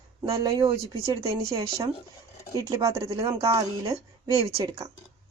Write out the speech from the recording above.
നല്ല യോജിപ്പിച്ചെടുത്തതിന് ശേഷം ഇഡ്ഡലി പാത്രത്തിൽ നമുക്ക് ആവിയിൽ വേവിച്ചെടുക്കാം.